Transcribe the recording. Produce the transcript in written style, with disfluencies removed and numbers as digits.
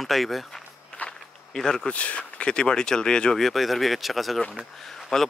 Type है। इधर कुछ खेती बाड़ी चल रही है जो भी है, पर इधर भी एक अच्छा खासा ग्राउंड है। मतलब।